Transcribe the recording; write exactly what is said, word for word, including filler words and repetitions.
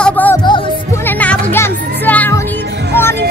Spoon and marble games. अनि।